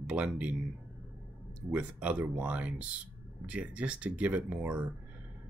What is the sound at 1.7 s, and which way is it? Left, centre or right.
Speech, centre.